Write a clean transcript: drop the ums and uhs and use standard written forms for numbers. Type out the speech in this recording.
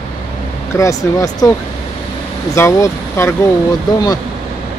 Красный Восток, завод торгового дома.